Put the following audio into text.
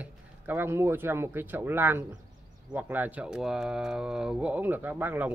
Các bác mua cho em một cái chậu lan hoặc là chậu gỗ cũng được, các bác lồng.